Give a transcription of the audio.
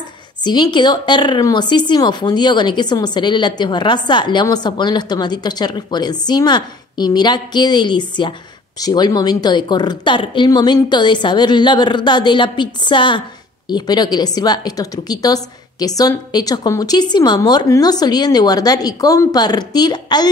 Si bien quedó hermosísimo fundido con el queso mozzarella y lácteos Barraza, le vamos a poner los tomatitos cherries por encima y mirá qué delicia. Llegó el momento de cortar, el momento de saber la verdad de la pizza. Y espero que les sirva estos truquitos que son hechos con muchísimo amor. No se olviden de guardar y compartir.